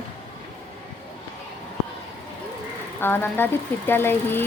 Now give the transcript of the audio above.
नंदादीप विद्यालय ही.